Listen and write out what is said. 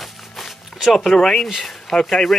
Top of the range. Okay,